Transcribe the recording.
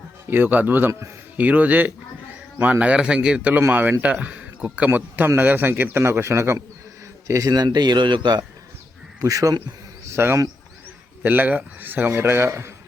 ఇది ఒక అద్భుతం. ఈరోజే మా నగర సంకీర్తనలో మా వెంట కుక్క మొత్తం నగర సంకీర్తన ఒక శునకం చేసిందంటే ఈరోజు ఒక పుష్పం సగం తెల్లగా సగం ఎర్రగా.